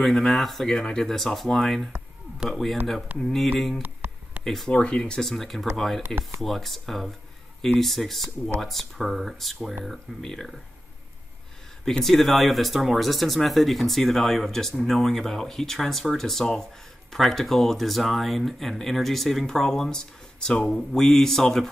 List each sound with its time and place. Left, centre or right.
0.0 s speech: centre
0.7 s speech: centre
1.0 s speech: centre
3.8 s a sound: right
4.6 s speech: left
5.2 s speech: centre
12.0 s speech: centre